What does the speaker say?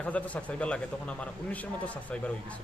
1000 তো সাবস্ক্রাইবার লাগে, তখন আমার 1900-র মতো সাবস্ক্রাইবার হয়ে গেছিল।